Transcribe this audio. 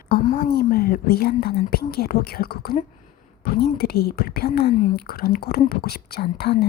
어머님을 위한다는 핑계로 결국은 본인들이 불편한 그런 꼴은 보고 싶지 않다는.